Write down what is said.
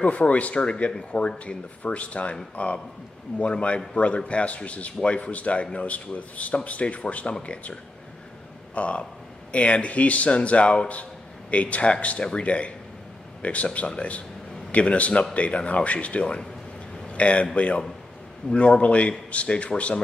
Before we started getting quarantined the first time, one of my brother pastors, his wife was diagnosed with stage 4 stomach cancer. And he sends out a text every day, except Sundays, giving us an update on how she's doing. And, you know, normally stage 4 stomach